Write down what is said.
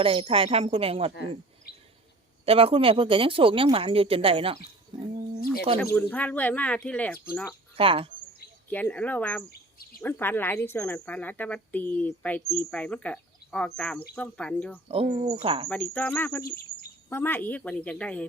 ได้ถ่ายทำคุณแม่งวด แต่ว่าคุณแม่เพิ่นก็ยังโชคยังหมานอยู่จนได้เนาะ คน แต่บุญพารวยมาที่แรกพุ่นเนาะ ค่ะ เขียนเราว่ามันฝันหลายที่ช่วงนั้นฝันหลายแต่ว่าตีไปตีไปมันก็ออกตามความฝันอยู่ โอ้ค่ะ บัดนี้ต่อมาเพิ่นมาอีกบัดนี้อยากได้ให้